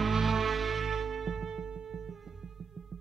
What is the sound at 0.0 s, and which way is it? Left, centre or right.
Music, centre.